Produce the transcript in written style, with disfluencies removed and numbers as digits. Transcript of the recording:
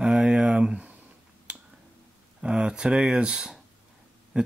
Today is